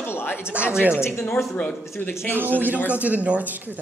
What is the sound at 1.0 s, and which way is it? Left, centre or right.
Speech, left.